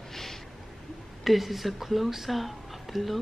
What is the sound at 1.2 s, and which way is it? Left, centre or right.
Speech, centre.